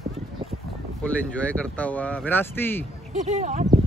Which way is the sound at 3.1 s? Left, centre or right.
Right.